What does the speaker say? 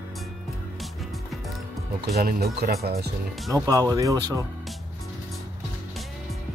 Nou kan nie nou krag daar so nie. No power there also.